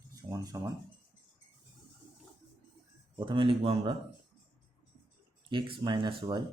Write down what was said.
সমান সমান প্রথমে লিখবো আমরা x minus Y.